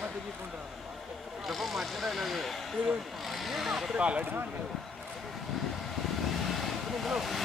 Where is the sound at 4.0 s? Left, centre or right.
Right.